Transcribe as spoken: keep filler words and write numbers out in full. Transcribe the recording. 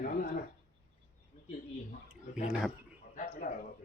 นี่นะครับ